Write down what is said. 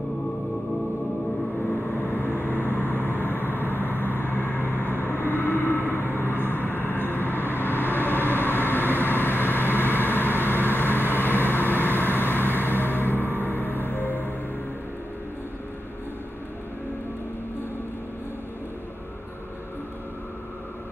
(no speech)